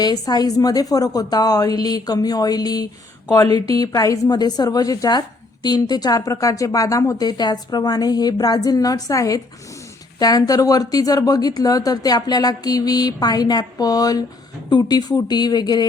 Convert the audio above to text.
साईजमध्ये फरक होता, ऑइली, कमी ऑइली, क्वालिटी, प्राईजमध्ये सर्व ज्याच्यात 3 ते 4 प्रकारचे बदाम होते. त्याचप्रमाणे हे ब्राझील नट्स आहेत. त्यानंतर वरती जर बघितलं तर ते आपल्याला किवी, पाईनॲपल, टुटी फुटी वगैरे.